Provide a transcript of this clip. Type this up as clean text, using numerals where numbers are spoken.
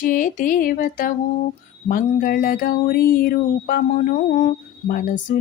దేవతవు మంగళగౌరీ రూపమును మనసు.